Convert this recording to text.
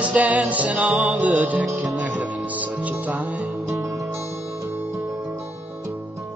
Dancing on the deck and they're having such a time.